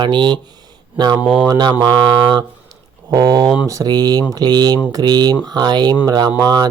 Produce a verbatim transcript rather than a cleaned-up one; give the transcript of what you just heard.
நமோ நம. ஓம் ஸ்ரீம் க்ளீம் க்ரீம் ஐம் ரமா.